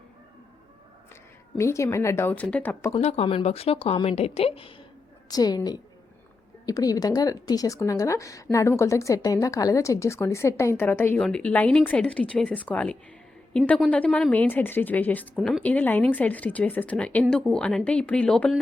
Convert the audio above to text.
మీకు ఏమైనా డౌట్స్ ఉంటే తప్పకుండా కామెంట్ బాక్స్లో కామెంట్ అయితే చేయండి. ఇప్పుడు ఈ విధంగా తీసేసుకున్నాం కదా, నడుము కొలతకి సెట్ అయిందా కాలేదా చెక్ చేసుకోండి. సెట్ అయిన తర్వాత ఇదిగోండి lining side stitch వేసేసుకోవాలి. ఇంతకుముందు అయితే మనం main side stitch వేసేసుకున్నాం, ఇది lining side stitch వేసేస్తున్నాం. ఎందుకు అని అంటే ఇప్పుడు ఈ లోపల